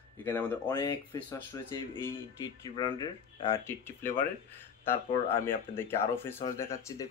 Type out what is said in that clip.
এখানে আমাদের অনেক ফেস ওয়াশ রয়েছে এই টিটি ব্র্যান্ডের, টিটি ফ্লেভারের। তারপর আমি আপনাদেরকে আরও ফেস ওয়াশ দেখাচ্ছি।